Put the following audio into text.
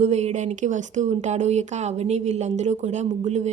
వేయడానికి వస్తూ ఉంటాడు. ఇక అవని వీళ్ళందరూ కూడా ముగ్గులు.